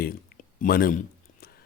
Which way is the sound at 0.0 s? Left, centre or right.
Left.